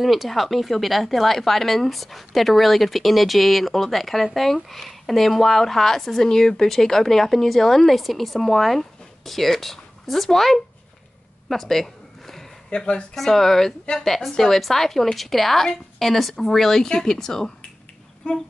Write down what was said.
Meant to help me feel better. They're like vitamins that are really good for energy and all of that kind of thing. And then Wild Hearts is a new boutique opening up in New Zealand. They sent me some wine. Cute. Is this wine? Must be. Yeah, please. Come So here. Yeah, that's their website if you want to check it out. And this really cute pencil. Come on.